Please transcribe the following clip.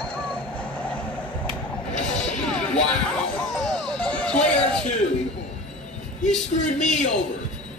Wow. Player 2, you screwed me over.